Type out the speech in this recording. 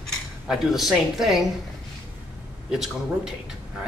I do the same thing, it's going to rotate.